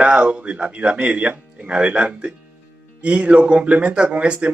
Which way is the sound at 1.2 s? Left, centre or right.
Right.